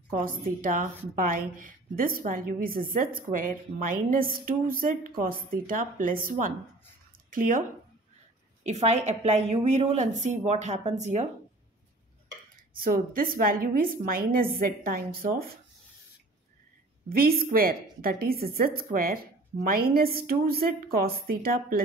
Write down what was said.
Cos theta by this value is z square minus 2z cos theta plus 1. Clear? If I apply UV rule and see what happens here. So this value is minus z times of v square, that is z square minus 2z cos theta plus